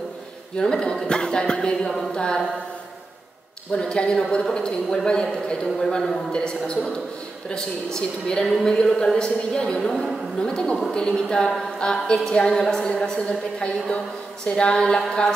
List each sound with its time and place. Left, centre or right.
0.6 s a woman's voice: centre
3.7 s a woman's voice: centre